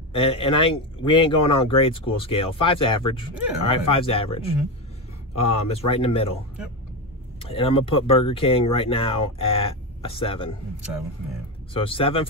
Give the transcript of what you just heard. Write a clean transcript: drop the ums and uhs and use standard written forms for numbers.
And we ain't going on grade school scale. 5's average. Yeah. All right, 5's average. It's right in the middle. Yep. And I'm gonna put Burger King right now at a 7. 7, yeah. So 7.